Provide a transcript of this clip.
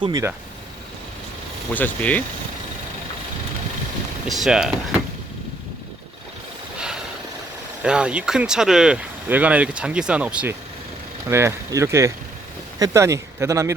입니다. 보시다시피 이샤. 야, 이 큰 차를 외관에 이렇게 장기산 없이 네, 이렇게 했다니 대단합니다.